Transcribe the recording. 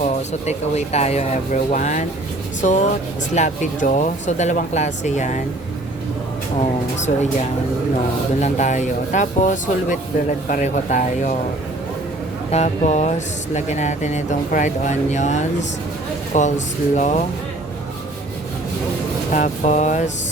So, take away tayo, everyone. So, Sloppy Joe. So, dalawang klase yan. Oh, so ayan, no, doon lang tayo. Tapos, whole wheat bread pareho tayo. Tapos, lagyan natin itong fried onions, coleslaw. Tapos,